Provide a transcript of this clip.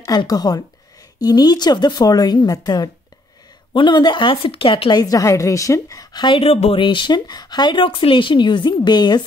Alcohol in each of the following method. ஒன்று வந்து acid catalysed hydration, hydroboration, hydroxylation using Baeyer's.